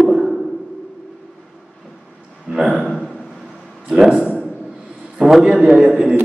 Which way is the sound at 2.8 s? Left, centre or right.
Centre.